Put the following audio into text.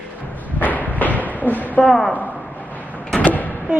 오빠.